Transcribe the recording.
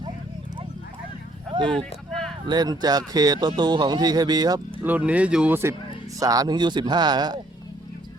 ลูก เล่นจากเขตประตูของ TKB ครับ รุ่นนี้U13ถึง U15 ฮะ